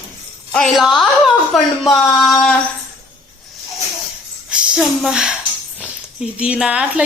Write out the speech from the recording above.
I లాగు పండుమా. అమ్మ, ఇది నాట్ల.